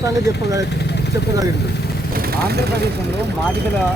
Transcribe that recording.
చెప్పగలిగింది. ఆంధ్రప్రదేశంలో మాదిగల.